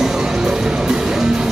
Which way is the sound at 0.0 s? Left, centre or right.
Centre.